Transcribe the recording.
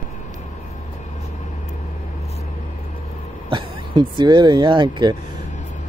Non si vede neanche.